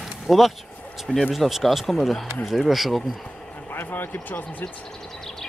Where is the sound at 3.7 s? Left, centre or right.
Left.